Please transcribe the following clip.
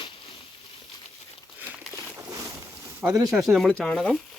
അതിനുശേഷം നമ്മൾ ചാണകം